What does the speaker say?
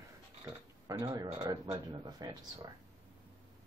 Oh no, he wrote Legend of the Phantosaur.